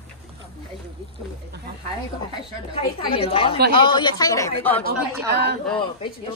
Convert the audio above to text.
Oh, yeah, Thai.